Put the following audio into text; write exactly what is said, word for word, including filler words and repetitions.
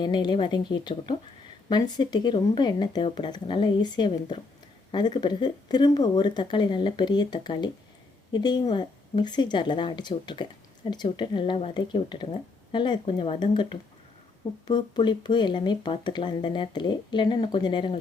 எண்ணெயிலே வதங்கிட்டு இருக்கட்டும். மண் சட்டிக்கு ரொம்ப எண்ணெய் தேவைப்படாதுங்க, நல்லா ஈஸியாக வெந்துடும். அதுக்கு பிறகு திரும்ப ஒரு தக்காளி, நல்ல பெரிய தக்காளி, இதையும் மிக்ஸி ஜாரில் தான் அடித்து விட்ருக்கேன். அடித்து விட்டு நல்லா வதக்கி விட்டுடுங்க. நல்லா கொஞ்சம் வதங்கட்டும். உப்பு புளிப்பு எல்லாமே பார்த்துக்கலாம் இந்த நேரத்துலேயே. இல்லைன்னா இன்னும் கொஞ்சம் நேரம்.